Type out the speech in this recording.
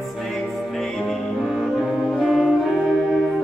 States Navy.